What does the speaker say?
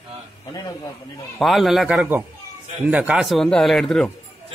பால் நல்லா கறக்கும். இந்த காசு வந்து அதில் எடுத்துடும்.